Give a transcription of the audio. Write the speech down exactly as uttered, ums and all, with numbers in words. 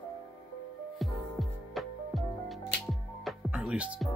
Or at least